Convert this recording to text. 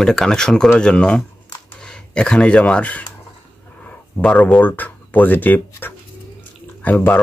এটা কানেকশন করার জন্য এখানে যে আমার 12 ভোল্ট পজিটিভ, আমি 12।